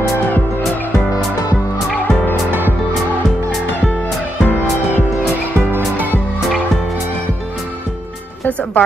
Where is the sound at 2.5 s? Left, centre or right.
Right.